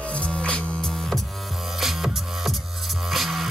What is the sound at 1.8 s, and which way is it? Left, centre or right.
Music, centre.